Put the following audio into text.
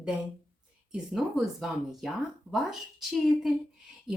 День! І знову з вами я, ваш вчитель. І